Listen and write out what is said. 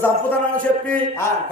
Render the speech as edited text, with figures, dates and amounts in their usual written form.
చంపుతానని చెప్పి.